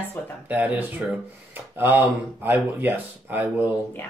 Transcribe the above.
With them. That is true. I will. Yes, I will. Yeah.